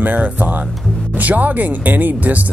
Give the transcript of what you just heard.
Marathon. Jogging any distance.